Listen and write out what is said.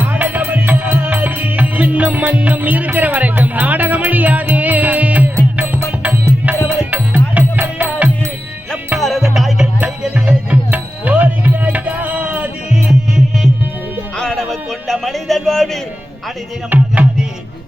நாடகமழியாது. விண்ணும் மண்ணும் இருக்கிற வரைக்கும் நாடகம் அழியாது. இருக்கிற வரைக்கும் நாடகமழியாது. நம் பாரத தாய்கள் கைகளிலே கோரி கேட்காது. ஆணவ கொண்ட மனிதன் வாழ்வு அனுதினமாகாது.